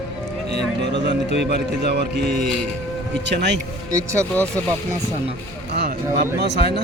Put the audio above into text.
একবারও জানি তো এই বাড়িতে যাওয়ার কি ইচ্ছা নাই? ইচ্ছা তো আছে, বাপ মা চায় না। বাপ মা চায় না।